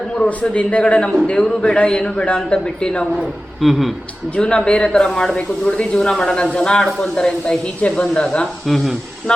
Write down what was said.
3 ವರ್ಷದ ಹಿಂದೆಗಡೆ ನಮ್ಗೆ ದೇವರು ಬೇಡ, ಏನು ಬೇಡ ಅಂತ ಬಿಟ್ಟು ನಾವು ಹ್ಮ್ ಹ್ಮ್ ಜೀವನ ಬೇರೆ ತರ ಮಾಡಬೇಕು, ದುಡ್ದು ಜೀವನ ಮಾಡೋಣ, ಜನ ಆಡ್ಕೊಂತಾರೆ ಅಂತ ಈಚೆ ಬಂದಾಗ. ಹ್ಮ್ ಹ್ಮ್.